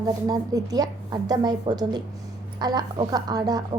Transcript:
సంఘటన రీత్యా అర్థమైపోతుంది. అలా ఒక ఆడ.